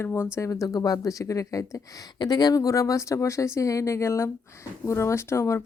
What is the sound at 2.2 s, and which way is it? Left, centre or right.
Speech, left.